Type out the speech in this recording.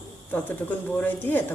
ততটুকুন বড়ই দিয়ে।